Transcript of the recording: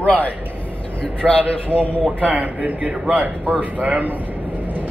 Right, you try this one more time. Didn't get it right the first time.